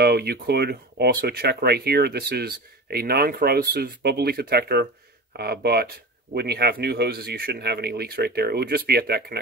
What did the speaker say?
So you could also check right here. This is a non-corrosive bubble leak detector, but when you have new hoses, you shouldn't have any leaks right there. It would just be at that connector.